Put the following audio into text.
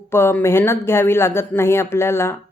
मेहनत घ्यावी लागत नाही आपल्याला.